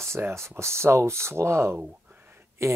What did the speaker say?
Process was so slow.